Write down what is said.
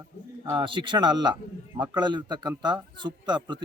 ಶಿಕ್ಷಣ ಅಲ್ಲ, ಮಕ್ಕಳಲ್ಲಿರ್ತಕ್ಕಂಥ ಸುಪ್ತ ಪ್ರತಿ.